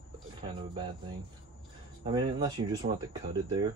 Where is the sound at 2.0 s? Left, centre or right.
Centre.